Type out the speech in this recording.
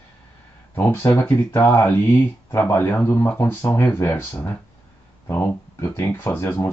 Então observa que ele está ali trabalhando numa condição reversa, né? Então eu tenho que fazer as